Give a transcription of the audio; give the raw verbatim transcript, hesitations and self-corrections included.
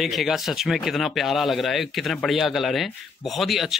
देखिएगा सच में कितना प्यारा लग रहा है, कितना बढ़िया कलर है, बहुत ही अच्छा।